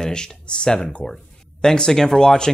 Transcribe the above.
Diminished 7 chord. Thanks again for watching.